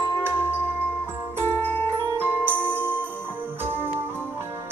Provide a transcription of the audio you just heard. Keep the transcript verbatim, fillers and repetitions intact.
(no speech)